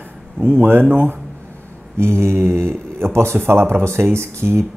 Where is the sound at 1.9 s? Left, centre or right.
Right.